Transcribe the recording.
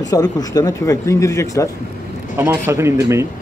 Arı kuşlarını tüfekle indirecekler. Aman sakın indirmeyin.